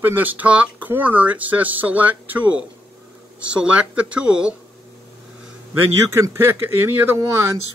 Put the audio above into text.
In this top corner it says select tool. Select the tool. Then you can pick any of the ones.